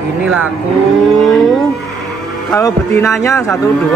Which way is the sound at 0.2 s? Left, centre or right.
Centre.